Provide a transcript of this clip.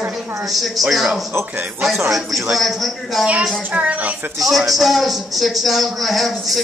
For 6,000. Oh, you're up. Okay, well, that's all right. Would you like $5,500? Yes, Charlie. 5,500. 6,000. 6,000. I have.